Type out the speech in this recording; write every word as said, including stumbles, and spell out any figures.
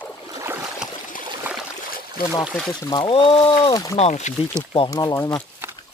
Nó nó cái cái mà ô nó chỉ đi chụp bỏ nó lo mà.